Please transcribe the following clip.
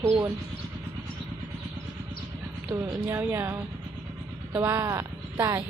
พูน ตัวยาวๆ แต่ว่าตาย